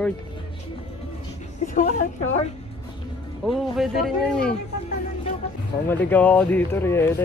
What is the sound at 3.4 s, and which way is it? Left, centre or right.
Speech, centre.